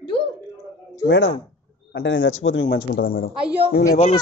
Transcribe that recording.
Madam అంటే నేను చచ్చిపోతే మీకు మంచిగా ఉంటుందా మేడం? అయ్యో. మిమ్మల్ని ఎవరు?